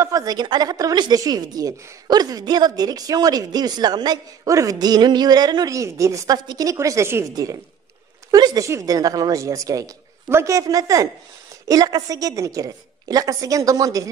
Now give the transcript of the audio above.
La phase-agi, ɛla xaṭer ulac d acu ibeddilen. Ur tbeddi la direction, ur ibeddi usleɣmay, ur beddilen umyuraren, ur ibeddi le staff technique, ulac d acu ibeddilen. Ulac d acu ibeddlen daxel la JSK-agi. Donc ay atmaten, ilaq ass-agi ad d-nekkret. Ilaq ass-agi ad ndemandi.